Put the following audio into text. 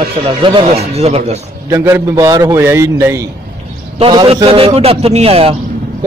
ماشاءاللہ، زبردست جی، زبردست۔ ڈنگر بیمار ہویا ای نہیں۔ تہاڈے کول کدے کوئی ڈاکٹر نہیں آیا؟